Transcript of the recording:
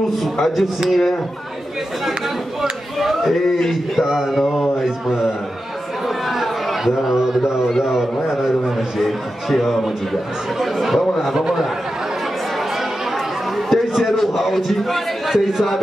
Adilson, né? Eita, nós, mano. Da hora, da hora, da hora. Mas é nóis do mesmo jeito. Te amo, desgraça. Vamos lá, vamos lá. Terceiro round. Vocês sabem.